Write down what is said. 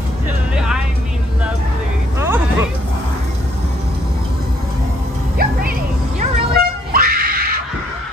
I mean, lovely. Oh. You're pretty. You're really pretty.